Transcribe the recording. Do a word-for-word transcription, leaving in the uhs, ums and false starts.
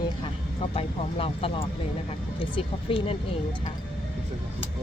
นี่ค่ะ ก็ไปพร้อมเราตลอดเลยนะคะ Crazy Coffee นั่นเองค่ะ